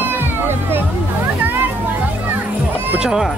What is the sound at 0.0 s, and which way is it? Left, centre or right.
Music, right.